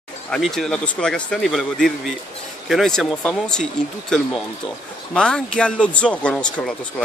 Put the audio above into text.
Amici dell'Autoscuola Castellani, volevo dirvi che noi siamo famosi in tutto il mondo, ma anche allo zoo conoscono l'Autoscuola.